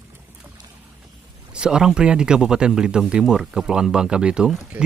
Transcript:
Seorang pria di Kabupaten Belitung Timur, Kepulauan Bangka Belitung,